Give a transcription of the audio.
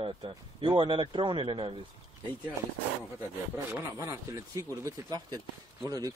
Ju on elektrooniline vist. Ei tea, lihtsalt ma arvan ka tead, ja praegu vanasti olid Siguli võtsid lahti, et mul oli.